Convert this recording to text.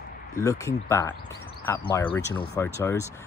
Looking back at my original photos,